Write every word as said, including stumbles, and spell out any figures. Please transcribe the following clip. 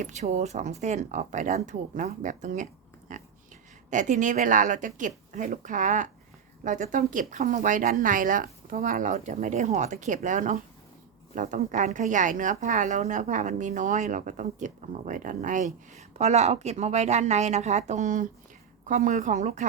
โชว์สองเส้นออกไปด้านถูกเนาะแบบตรงเนี้ยนะ แต่ทีนี้เวลาเราจะเก็บให้ลูกค้า เราจะต้องเก็บเข้ามาไว้ด้านในแล้ว เพราะว่าเราจะไม่ได้ห่อตะเข็บแล้วเนาะ เราต้องการขยายเนื้อผ้าแล้วเนื้อผ้ามันมีน้อย เราก็ต้องเก็บเอามาไว้ด้านใน พอเราเอาเก็บมาไว้ด้านในนะคะ ตรง ข้อมือของลูกค้า